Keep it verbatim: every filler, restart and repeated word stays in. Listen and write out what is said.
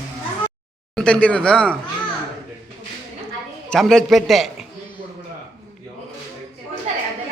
ತಂದಿರೋದು Chamarajpet.